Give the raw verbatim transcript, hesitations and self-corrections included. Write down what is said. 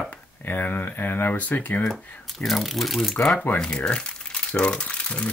And, and I was thinking that, you know, we, we've got one here. So let me